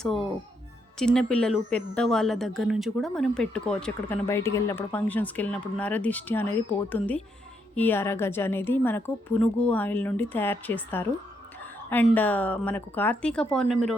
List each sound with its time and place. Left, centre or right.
0.0 s speech: centre
7.8 s a woman's voice: centre